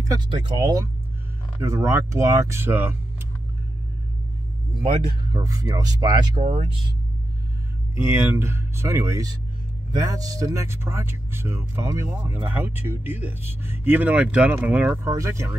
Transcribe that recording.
That's what they call them. They're the Rokblokz mud or, you know, splash guards. And so anyways, that's the next project. So follow me along on the how to do this. Even though I've done it in my winter cars, I can't remember.